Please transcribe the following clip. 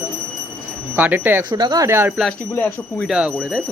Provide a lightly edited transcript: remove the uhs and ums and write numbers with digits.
কাঠেরটা 100 টাকা আর প্লাস্টিকগুলো 120 টাকা করে, তাই তো?